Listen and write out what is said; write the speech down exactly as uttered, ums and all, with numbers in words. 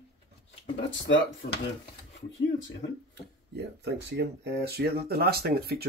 And that's that for the coherency, I think. Yeah, thanks, Ian. Uh, so yeah, the, the last thing that featured